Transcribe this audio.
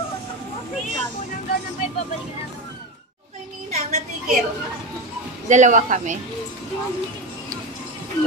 Dalawa kami.